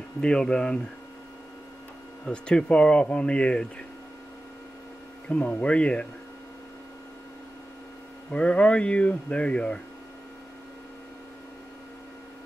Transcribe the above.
Deal done. I was too far off on the edge. Come on, where you at? Where are you? There you are.